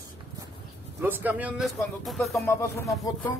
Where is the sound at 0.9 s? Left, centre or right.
Centre.